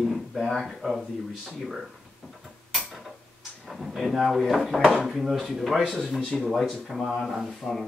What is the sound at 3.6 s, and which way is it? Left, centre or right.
Speech, centre.